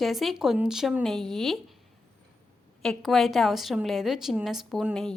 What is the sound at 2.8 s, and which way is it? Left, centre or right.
A woman's voice, centre.